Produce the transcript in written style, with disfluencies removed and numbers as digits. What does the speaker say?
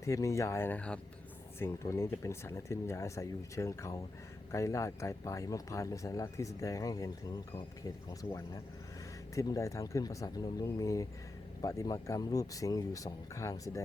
เทพนิยายนะครับ สิ่งตัวนี้จะเป็นสัตว์ในเทพนิยายอาศัยอยู่เชิงเขาไกรลาสไกลป่าหิมพานต์เป็นสัญลักษณ์ที่แสดงให้เห็นถึงขอบเขตของสวรรค์นะ ที่บันไดทางขึ้นปราสาทพนมรุ้งมีประติมากรรมรูปสิงห์อยู่สองข้างแสดง